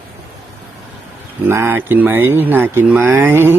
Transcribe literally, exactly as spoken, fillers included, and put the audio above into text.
น่ากินไหมน่ากินไหม